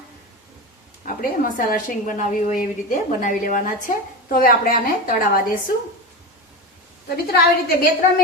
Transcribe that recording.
આપણે મસાલા શીંગ બનાવવી હોય એવી રીતે બનાવી લેવાના છે. તો હવે આપણે આને તળાવા દેશું. તો મિત્રો, આવી રીતે 2-3.